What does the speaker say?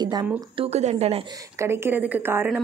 தூக்கு தண்டனை கிடைக்கிறதுக்கு காரணம்.